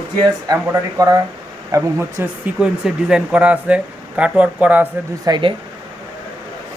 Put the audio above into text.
Gorgeous embroidery করা এবং হচ্ছে সিকোয়েন্সের ডিজাইন করা আছে, কাটওয়ার্ক করা আছে দুই সাইডে।